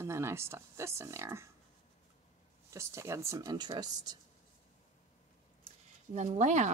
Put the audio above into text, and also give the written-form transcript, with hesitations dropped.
And then I stuck this in there just to add some interest. And then last,